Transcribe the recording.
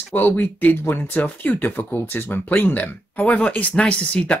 Well, we did run into a few difficulties when playing them. However, it's nice to see that